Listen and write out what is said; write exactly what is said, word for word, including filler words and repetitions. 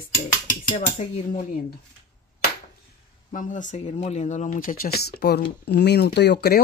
Este, y se va a seguir moliendo. Vamos a seguir moliéndolo, muchachas, por un minuto, yo creo.